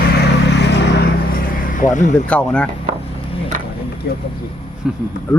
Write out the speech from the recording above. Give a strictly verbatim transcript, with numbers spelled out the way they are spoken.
ก่อนมันเป็นเก้านะ เกี่ยวกับ